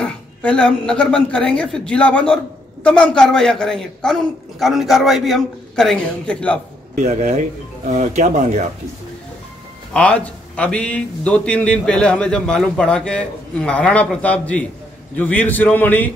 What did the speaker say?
पहले हम नगर बंद करेंगे, फिर जिला बंद और तमाम कार्रवाइयाँ करेंगे, कानूनी कार्रवाई भी हम करेंगे उनके खिलाफ। किया गया है, क्या मांग है आपकी? आज अभी 2-3 दिन पहले हमें जब मालूम पड़ा कि महाराणा प्रताप जी जो वीर शिरोमणि।